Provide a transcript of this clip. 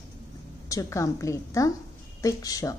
To complete the picture.